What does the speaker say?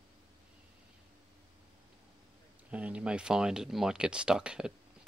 And you may find it might get stuck at